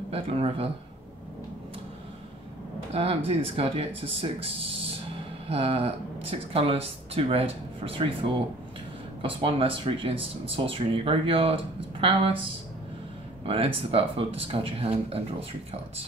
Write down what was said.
Bedlam Reveler. I haven't seen this card yet. It's a 6 colours, 2 red for a 3/4. Costs 1 less for each instant sorcery in your graveyard. It's prowess. When it enters the battlefield, discard your hand and draw 3 cards.